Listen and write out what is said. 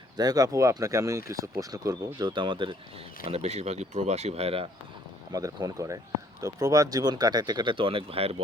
যাই হোক আপু, আপনাকে আমি কিছু প্রশ্ন করব, যেহেতু আমাদের মানে বেশিরভাগই প্রবাসী ভাইরা আমাদের ফোন করে। তো প্রবাস জীবন কাটাইতে কাটাইতে অনেক ভাইয়ের।